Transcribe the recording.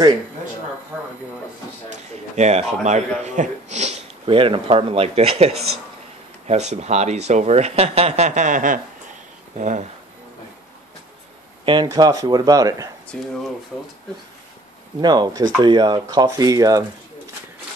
Imagine our apartment being like this. Yeah, if we had an apartment like this, have some hotties over. Yeah. And coffee, what about it? Do you need a little filter? No, because the coffee.